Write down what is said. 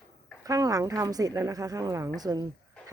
ข้างหลังทำเสร็จแล้วนะคะ ข้างหลังส่วน